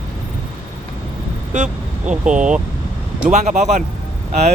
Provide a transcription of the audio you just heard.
อึ๊บโอ้โหหนูวางกระเป๋าก่อน เอ